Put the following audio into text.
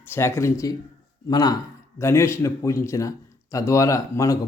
సేకరించి మన గణేషుని పూజించిన తద్వారా మనకు.